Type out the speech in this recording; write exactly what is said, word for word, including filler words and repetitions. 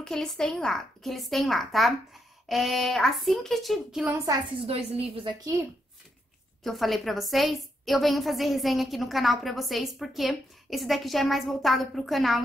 Que eles têm lá, que eles têm lá, tá? É, assim que, te, que lançar esses dois livros aqui, que eu falei pra vocês, eu venho fazer resenha aqui no canal pra vocês, porque esse daqui já é mais voltado pro canal.